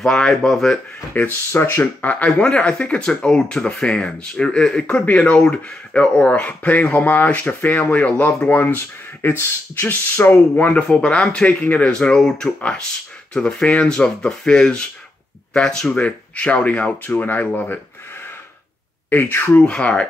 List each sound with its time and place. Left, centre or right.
0.0 s speech: centre
1.1 s speech: left
1.5 s speech: left
1.8 s speech: left
10.9 s speech: centre
19.0 s speech: left
19.6 s speech: centre